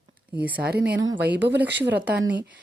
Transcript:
ఈసారి నేను వైభవలక్ష్మి వ్రతాన్ని